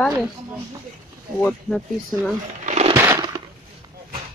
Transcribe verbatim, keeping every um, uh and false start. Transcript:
Вот написано.